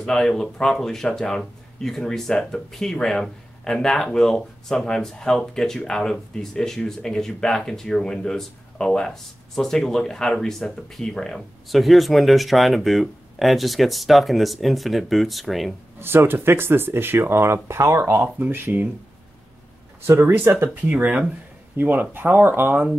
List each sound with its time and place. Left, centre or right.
0.0 s speech: centre
16.0 s speech: right
20.1 s speech: right
20.7 s speech: right
21.7 s speech: right